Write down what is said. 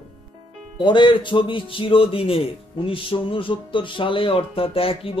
পরের ছবি চিরদিনের। 1969 সালে অর্থাৎ একই